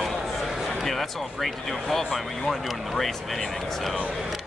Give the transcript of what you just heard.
You know, that's all great to do in qualifying, but you want to do it in the race, if anything. So.